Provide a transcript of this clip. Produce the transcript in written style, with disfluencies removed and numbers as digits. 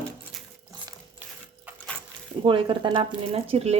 गोळे करताना आपले ना चिरले.